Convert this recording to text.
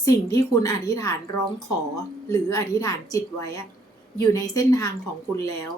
สิ่งที่คุณอธิษฐานร้องขอหรืออธิษฐานจิตไว้อะอยู่ในเส้นทางของคุณแล้ว